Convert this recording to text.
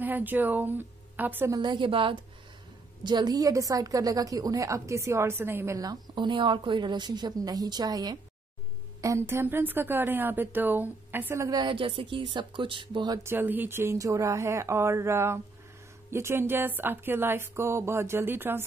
है जो आपसे मिलने के बाद जल्द ही ये डिसाइड कर लेगा कि उन्हें अब किसी और से नहीं मिलना, उन्हें और कोई रिलेशनशिप नहीं चाहिए। एंड टेम्परेंस का कार्ड है यहाँ पे, तो ऐसा लग रहा है जैसे कि सब कुछ बहुत जल्द ही चेंज हो रहा है और ये चेंजेस आपके लाइफ को बहुत जल्दी।